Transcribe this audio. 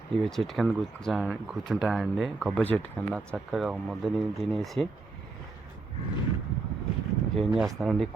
ఇవి చెట్టు కింద కూర్చుంటానండి. కొబ్బరి చెట్టు కింద చక్కగా ముద్ద తినేసి ఏం చేస్తున్నారండి.